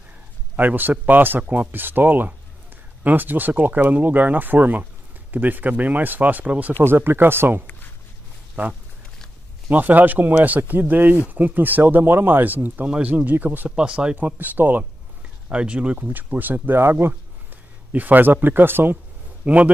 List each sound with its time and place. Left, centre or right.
0.6 s speech: right
6.8 s speech: right
13.7 s speech: centre
14.1 s speech: right
15.5 s speech: centre; by 17.1 s right
17.9 s speech: right
19.4 s a man's voice: right